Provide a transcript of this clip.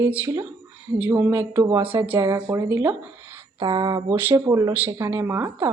ছিল, ঝুম একটু বসার জায়গা করে দিল, তা বসে পড়লো সেখানে মা। তা।